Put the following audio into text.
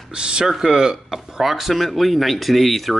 Circa approximately 1983.